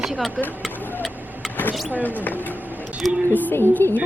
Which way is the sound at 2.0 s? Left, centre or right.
Left.